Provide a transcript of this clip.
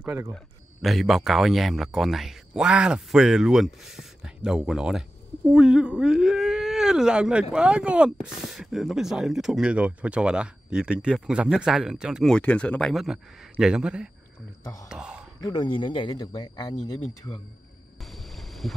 Quay được rồi. Đây báo cáo anh em là con này quá là phê luôn. Này, đầu của nó này. Ui, dạng này quá ngon. Nó phải dài đến cái thùng này rồi. Thôi cho vào đã, đi tính tiếp, không dám nhấc ra nữa, cho ngồi thuyền sợ nó bay mất mà. Nhảy ra mất đấy. Con này to. Lúc đầu nhìn nó nhảy lên được bé, à nhìn thấy bình thường. Không.